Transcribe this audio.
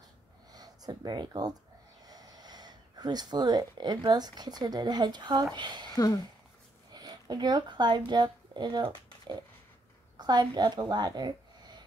Said Marigold, who is fluent in both kitten and hedgehog. A girl climbed up a ladder.